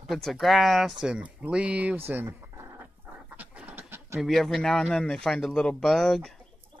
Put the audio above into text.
Bits of grass and leaves, and maybe every now and then they find a little bug.